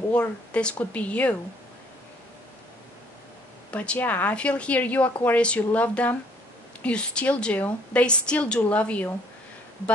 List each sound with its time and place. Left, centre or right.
0.1 s speech: centre
3.7 s speech: centre